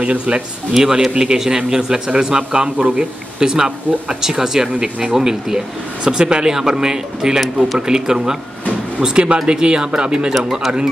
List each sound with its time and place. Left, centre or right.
0.0 s speech: right
0.8 s a man's voice: centre
10.3 s speech: centre